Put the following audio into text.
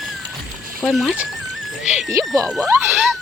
কয় মাছ? ই বাবা।